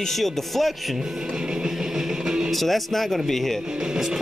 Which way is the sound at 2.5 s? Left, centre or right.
Centre.